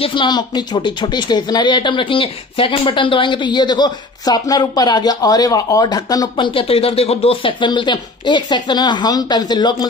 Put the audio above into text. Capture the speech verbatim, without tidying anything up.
जिसमें हम अपनी छोटी छोटी स्टेशनरी आइटम रखेंगे। सेकंड बटन दबाएंगे तो ये देखो शार्पनर ऊपर आ गया। अरे वाह, और ढक्कन ओपन किया तो इधर देखो दो सेक्शन मिलते हैं। एक सेक्शन में हम पेंसिल लॉक।